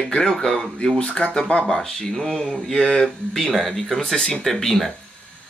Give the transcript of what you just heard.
E greu că e uscată baba și nu e bine, adică nu se simte bine.